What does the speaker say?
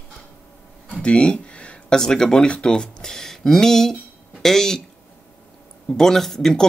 D. אז רגע, בואו נכתוב. מ-A, במקום